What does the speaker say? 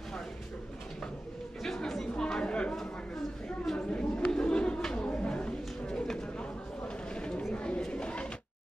It's just because you can't. I learned from my mistakes.